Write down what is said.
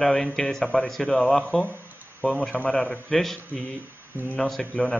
Ven que desapareció lo de abajo. Podemos llamar a refresh y no se clona.